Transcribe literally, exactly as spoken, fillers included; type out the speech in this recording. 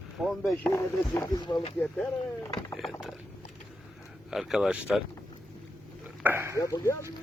on beş iğnede sekiz balık yeter. Yeter. Arkadaşlar. Yapacağız mı?